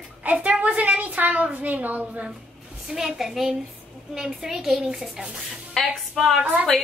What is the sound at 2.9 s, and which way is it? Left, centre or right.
A woman's voice, centre.